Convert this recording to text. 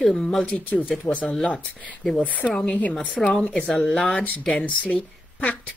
Multitudes, it was a lot. They were thronging him. A throng is a large, densely packed